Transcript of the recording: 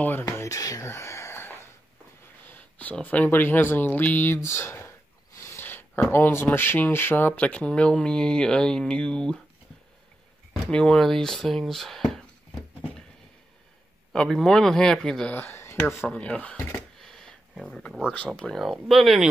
Call it a night here. So if anybody has any leads or owns a machine shop that can mill me a new one of these things, I'll be more than happy to hear from you and we can work something out. But anyway.